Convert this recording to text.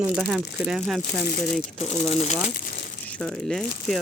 Bunun da hem krem hem pembe renkte olanı var. Şöyle fiyat.